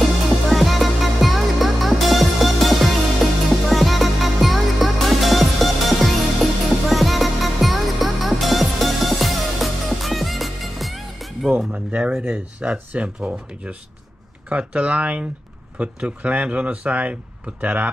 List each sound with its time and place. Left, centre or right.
0.5 s music: centre
11.7 s a sound: right
12.3 s speech: right